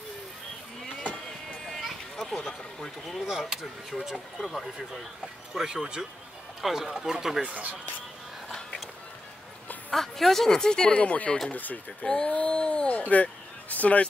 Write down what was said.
あとはだからこういうところが全部標準。これは FFI、これは標準。ボルトメーター。あ、標準でついてるんですね。これがもう標準でついてて。で、室内。